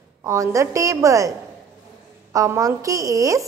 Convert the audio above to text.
On the table. A monkey is